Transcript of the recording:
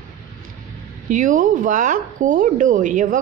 యువకుడు.